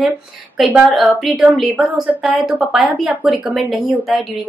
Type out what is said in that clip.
हैं, कई बार preterm labour हो सकता है, तो पपाया भी आपको रिकमेंड नहीं होता है ड्यूरिंग।